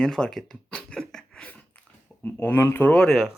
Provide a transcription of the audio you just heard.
Yeni fark ettim. O monitör var ya.